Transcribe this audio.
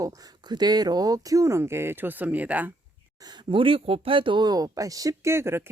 그대로 키우는 게 좋습니다. 물이 고파도 쉽게 그렇게.